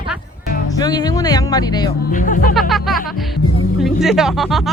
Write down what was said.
주영이 행운의 양말이래요. 민재야.